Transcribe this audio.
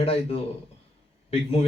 ಬೇಡ, ಇದು big movie.